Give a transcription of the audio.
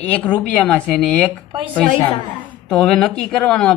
1 રૂપિયામાં છે ને 1 પૈસામાં. તો હવે નક્કી કરવાનું.